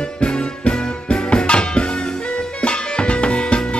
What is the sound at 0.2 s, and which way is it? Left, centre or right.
Music, left.